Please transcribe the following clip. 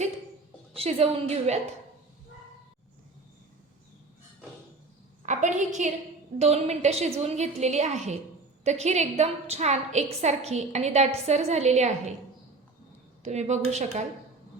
शिजवून घेऊयात. आपण ही खीर 2 मिनटं शिजवून घेतलेली आहे. तर खीर एकदम छान एकसारखी आणि दाटसर झालेली आहे, तुम्ही बघू शकाल.